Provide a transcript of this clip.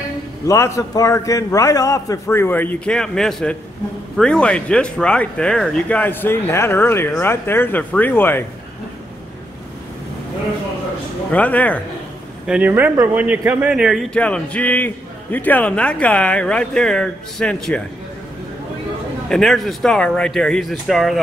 Lots of parking right off the freeway. You can't miss it. Freeway just right there. You guys seen that earlier. Right there's the freeway. Right there. And you remember when you come in here, you tell them, gee, you tell them that guy right there sent you. And there's the star right there. He's the star of the